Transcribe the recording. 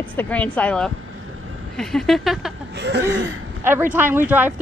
It's the grain silo. Every time we drive